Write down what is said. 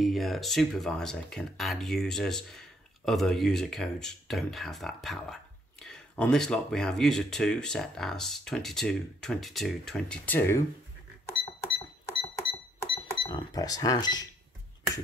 The supervisor can add users. Other user codes don't have that power. On this lock we have user 2 set as 22, 22, 22. And press hash. Should